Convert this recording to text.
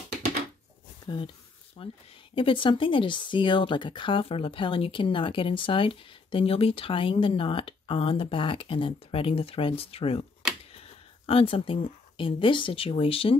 Good. One. If it's something that is sealed, like a cuff or lapel, and you cannot get inside, then you'll be tying the knot on the back and then threading the threads through. On something in this situation,